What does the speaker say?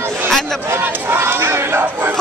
And the